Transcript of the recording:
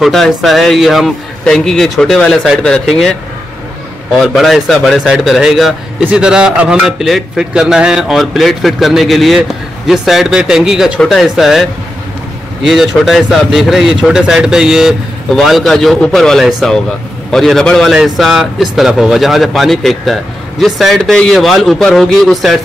छोटा हिस्सा है ये हम टैंकी के छोटे वाले साइड पे रखेंगे और बड़ा हिस्सा बड़े साइड पे रहेगा। इसी तरह अब हमें प्लेट फिट करना है और प्लेट फिट करने के लिए जिस साइड पे टैंकी का छोटा हिस्सा है, ये जो छोटा हिस्सा आप देख रहे हैं, ये छोटे साइड पे ये वाल का जो ऊपर वाला हिस्सा होगा और ये रबड़ वाला हिस्सा इस तरफ होगा जहाँ से पानी फेंकता है। जिस साइड पे ये वाल ऊपर होगी उस साइड।